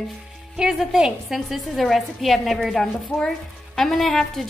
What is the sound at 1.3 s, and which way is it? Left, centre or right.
A woman's voice, centre.